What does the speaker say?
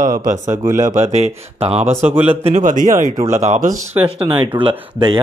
താപസകുലപതേ, താപസകുലത്തിന് പതിയായിട്ടുള്ള താപസശ്രേഷ്ഠനായിട്ടുള്ള.